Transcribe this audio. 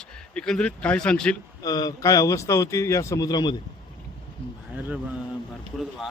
एकंदरीत काय सांगशील, काय अवस्था होती या समुद्रामध्ये? बाहेर भरपूरच.